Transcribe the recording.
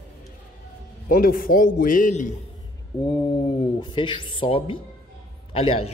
Quando eu folgo ele, o fecho sobe. Aliás,